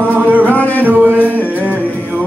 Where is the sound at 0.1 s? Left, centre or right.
Right.